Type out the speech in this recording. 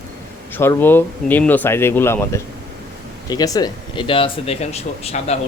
সর্বনিম্ন সাইজ এগুলো আমাদের, ঠিক আছে। এটা আছে দেখেন সাদা।